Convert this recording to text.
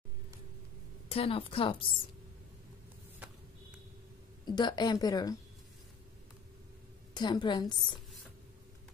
Ten of Cups, the Emperor, Temperance.